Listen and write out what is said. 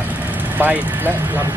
ใบและลำ